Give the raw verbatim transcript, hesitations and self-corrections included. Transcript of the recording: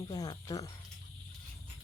ไปหาบเนาะ.